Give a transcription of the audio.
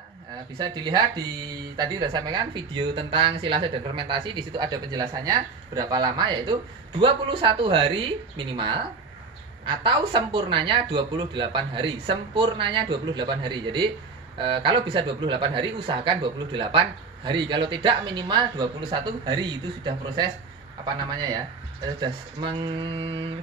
Bisa dilihat di tadi sudah sampaikan video tentang silase dan fermentasi, di situ ada penjelasannya berapa lama, yaitu 21 hari minimal atau sempurnanya 28 hari. Sempurnanya 28 hari. Jadi kalau bisa 28 hari, usahakan 28 hari. Kalau tidak minimal 21 hari, itu sudah proses apa namanya ya, sudah.